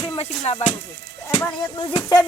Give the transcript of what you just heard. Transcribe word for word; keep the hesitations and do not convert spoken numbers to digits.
Machine લાવવાનું છે. એ પણ એક ડોશી છે.